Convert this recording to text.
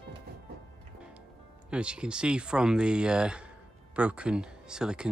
As you can see from the broken silicon